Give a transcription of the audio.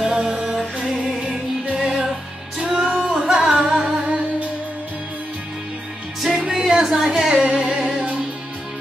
Nothing there to hide. Take me as I am.